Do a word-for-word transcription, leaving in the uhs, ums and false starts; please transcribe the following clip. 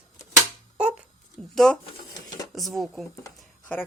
Оп, до звуку.